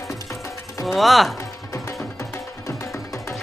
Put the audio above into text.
वाह।